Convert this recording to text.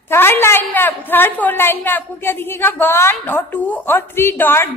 Third line में आपको, third fourth line में आपको क्या दिखेगा, 1 और 2 और 3 डॉट।